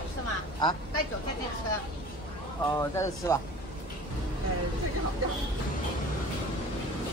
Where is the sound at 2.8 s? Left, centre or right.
Centre.